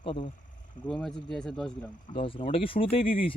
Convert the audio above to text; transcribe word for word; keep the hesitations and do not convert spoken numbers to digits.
কত? Grow magic দিয়েছে দশ গ্রাম। দশ গ্রাম। ওটা কি শুরুতেই দিয়ে দিয়েছে?